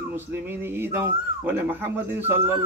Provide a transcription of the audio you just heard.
المسلمين عيدا ولمحمد صلى.